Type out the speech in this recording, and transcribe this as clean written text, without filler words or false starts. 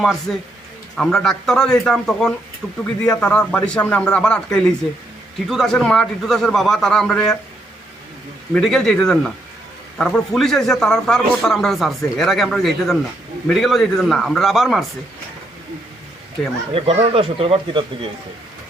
মারছে। আমরা ডাক্তারও যেতাম তখন টুকটুকি দিয়া তারা বাড়ির সামনে আমরা আবার আটকাই লইছে। টিটু দাসের মা, টিটু দাসের বাবা, তারা আমরা মেডিকেল যেতে দেন না। তারপর পুলিশ এসে তারপর তারা আমরা ছাড়ছে। এর আগে আমরা যেতে দেন না, মেডিকেলও যেতে দেন না, আমরা আবার মারছে। এটাই আমার। ঘটনাটা সূত্রপাত কিতাব থেকে হয়েছে?